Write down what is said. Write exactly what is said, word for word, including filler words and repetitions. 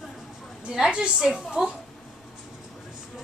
Did I just say full?